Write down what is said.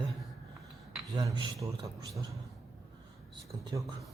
Güzelmiş. Doğru takmışlar. Sıkıntı yok.